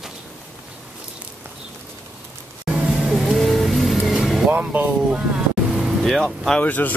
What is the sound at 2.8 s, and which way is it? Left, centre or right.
Vehicle, centre.